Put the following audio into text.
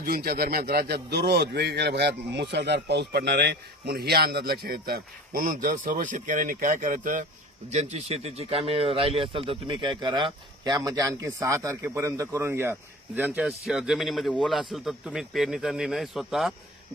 जूनच्या दरम्यान राज्यात दररोज वेगवेगळ्या भागात मुसळधार पाऊस पडणार आहे, म्हणून ही अंदाज लक्षात येतात. म्हणून जर सर्व शेतकऱ्यांनी काय करायचं, ज्यांची शेतीची कामे राहिली असेल तर तुम्ही काय करा, ह्या म्हणजे आणखी 6 तारखेपर्यंत करून घ्या. ज्यांच्या जमिनीमध्ये ओल असेल तर तुम्ही पेरणीचा निर्णय स्वतः.